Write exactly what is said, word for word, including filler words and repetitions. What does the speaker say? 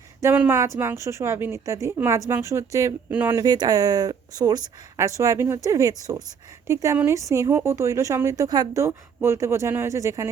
যেমন মাছ, মাংস, সয়াবিন ইত্যাদি। মাছ মাংস হচ্ছে non veg source আর সয়াবিন হচ্ছে ভেজ সোর্স। ঠিক তেমনই স্নেহ ও তৈল সমৃদ্ধ খাদ্য বলতে বোঝানো হয়েছে যেখানে।